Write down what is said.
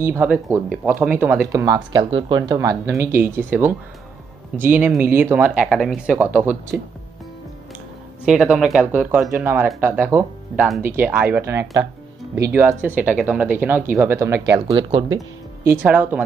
কীভাবে করবে? প্রথমেই তোমাদেরকে মার্কস ক্যালকুলেট করে নিতে হবে, মাধ্যমিক, এইচএস এবং জিএনএম মিলিয়ে তোমার একাডেমিক্সে কত হচ্ছে সেটা তোমরা ক্যালকুলেট করার জন্য আমার একটা দেখো ডান দিকে আই বাটনে একটা ভিডিও আছে, সেটাকে তোমরা দেখে নাও কীভাবে তোমরা ক্যালকুলেট করবে। এছাড়াও তোমাদের।